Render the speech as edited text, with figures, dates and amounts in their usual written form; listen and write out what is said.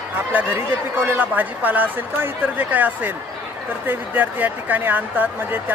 आपल्या घरी जे पिकवलेला भाजीपाला असेल किंवा इतर जे काही असेल तर ते विद्यार्थी या ठिकाणी आणतात. म्हणजे त्या.